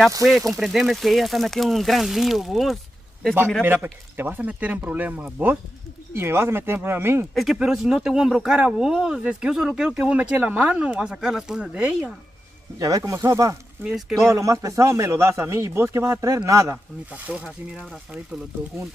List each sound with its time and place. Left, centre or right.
0.2 s speech: centre
3.6 s speech: right
7.5 s speech: centre
12.7 s speech: right
13.8 s speech: centre
14.3 s a man's voice: right
17.1 s speech: centre